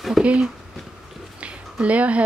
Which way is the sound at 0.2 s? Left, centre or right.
Right.